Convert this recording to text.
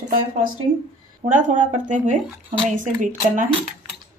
चुका है फ्रॉस्टिंग। थोड़ा थोड़ा करते हुए हमें इसे बीट करना है।